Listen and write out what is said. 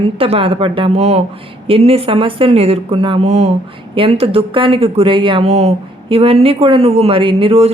ఎంత బాధపడ్డామో, ఎన్ని సమస్యలను ఎదుర్కొన్నామో, ఎంత దుఃఖానికి గురయ్యామో, ఇవన్నీ కూడా నువ్వు మరి ఎన్ని రోజులు.